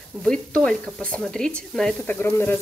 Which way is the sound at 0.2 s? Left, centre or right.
Centre.